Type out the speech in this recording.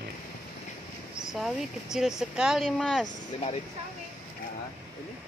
Sawi kecil sekali, Mas. 5.000. Sawi. Nah, ini.